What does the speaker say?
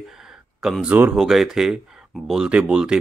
कमज़ोर हो गए थे, बोलते बोलते।